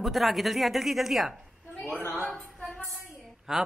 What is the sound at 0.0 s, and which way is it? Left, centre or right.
A man's voice, centre.